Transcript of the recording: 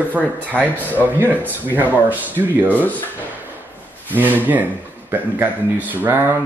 Different types of units. We have our studios, and again, got the new surround.